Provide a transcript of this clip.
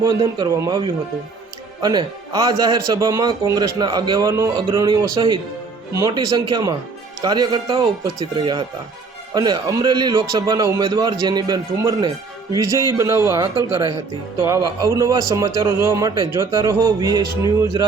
સંબોધન કરવામાં આવ્યું હતું અને આ જાહેર સભામાં કોંગ્રેસના આગેવાનો, અગ્રણીઓ સહિત મોટી સંખ્યામાં કાર્યકર્તાઓ ઉપસ્થિત રહ્યા હતા અને અમરેલી લોકસભાના ઉમેદવાર જેનીબેન ઠુમરને વિજયી બનાવવા હાકલ કરાઈ હતી. તો આવા અવનવા સમાચારો જોવા માટે જોતા રહો વીએસ ન્યૂઝ.